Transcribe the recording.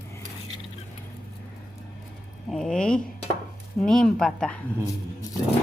এই নিম পাতা।